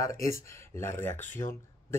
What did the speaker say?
Es la reacción de